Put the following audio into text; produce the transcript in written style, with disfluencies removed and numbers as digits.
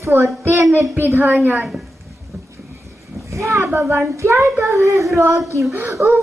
Ти не підганяй. Треба вам 5 довгих років у